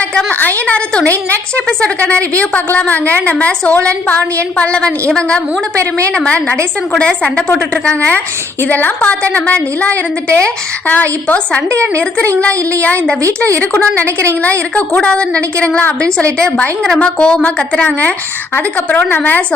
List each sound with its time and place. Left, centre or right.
0.1 s a woman's voice: centre
13.2 s a woman's voice: right
13.6 s a woman's voice: left
14.0 s a woman's voice: right
15.0 s a woman's voice: centre